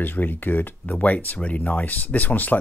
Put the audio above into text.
Is really good. The weights are really nice. This one's slightly